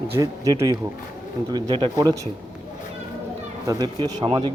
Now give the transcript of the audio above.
যেটাই হোক, কিন্তু যেটা করেছে তাদেরকে সামাজিক।